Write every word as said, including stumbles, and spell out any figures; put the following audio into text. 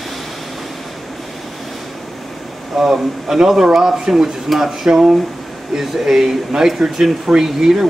Um, another option, which is not shown, is a nitrogen-free heater.